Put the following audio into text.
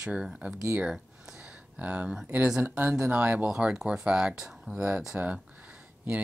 Of gear. It is an undeniable hardcore fact that you know,